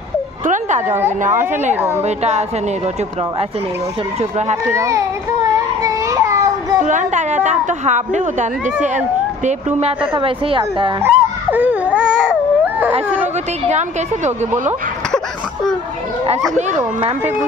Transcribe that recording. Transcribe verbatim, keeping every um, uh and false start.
तुरंत आ जाओगे ना, ऐसे नहीं रो बेटा, ऐसे नहीं रो, चुप रहो, ऐसे नहीं रो, चलो चुप रहो, हैप्पी रहो। तुरंत आ जाता है। अब तो हाफ डे होता है ना, जैसे प्रेप टू में आता था वैसे ही आता है। ऐसे रोगे तो एग्जाम कैसे दोगे बोलो? ऐसे नहीं रो, मैम पे।